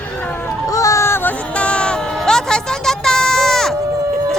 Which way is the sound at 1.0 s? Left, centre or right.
Left.